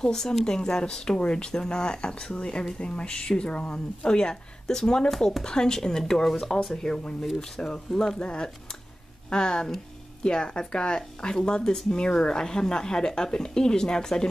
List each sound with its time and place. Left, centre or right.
0.0 s speech: centre
8.2 s speech: left